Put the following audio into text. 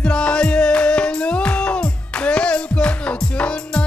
ఇశ్రాయేలు మేల్కొనుచున్న.